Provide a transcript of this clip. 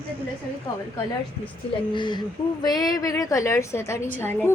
तुला सगळे कलर्स दिसतील आहेत. खूप वेगवेगळे कलर्स आहेत आणि छान. खूप.